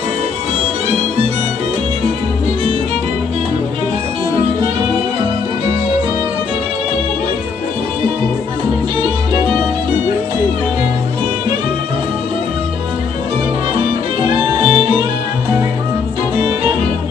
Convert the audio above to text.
(no speech)